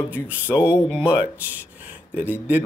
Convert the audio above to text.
You so much that he didn't.